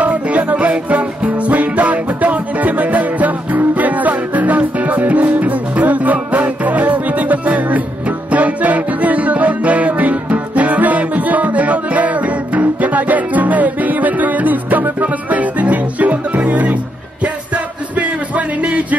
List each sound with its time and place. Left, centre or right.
0.0 s music: right
17.9 s music: right